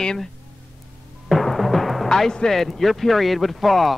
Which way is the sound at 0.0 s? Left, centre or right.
Centre.